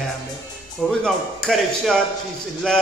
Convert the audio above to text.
But we're going to cut it short. Peace and love.